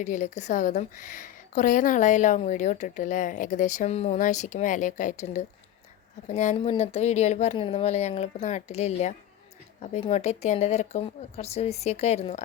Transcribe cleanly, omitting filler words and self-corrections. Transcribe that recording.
വീഡിയോയിലേക്ക് സ്വാഗതം. കുറേ നാളായി ലോങ് വീഡിയോ ഇട്ടിട്ടല്ലേ, ഏകദേശം 3 ആഴ്ചയ്ക്ക് മേലെയൊക്കെ ആയിട്ടുണ്ട്. അപ്പോൾ ഞാൻ മുന്നത്തെ വീഡിയോയിൽ പറഞ്ഞിരുന്ന പോലെ ഞങ്ങളിപ്പോൾ നാട്ടിലില്ല. അപ്പോൾ ഇങ്ങോട്ട് എത്തിയതിന്റെ തിരക്കും കുറച്ച് ബിസിയൊക്കെ ആയിരുന്നു.